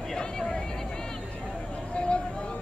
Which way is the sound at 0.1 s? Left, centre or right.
Centre.